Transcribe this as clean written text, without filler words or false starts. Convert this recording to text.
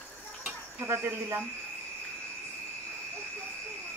সাদা তেল দিলাম।